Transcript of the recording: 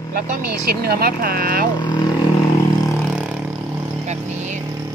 แล้วก็มีชิ้นเนื้อมะพร้าว แบบนี้